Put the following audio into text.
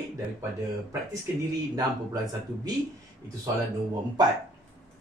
Daripada Praktis Kendiri 6.1B, itu soalan nombor 4.